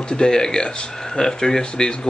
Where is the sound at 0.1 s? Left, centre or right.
Left.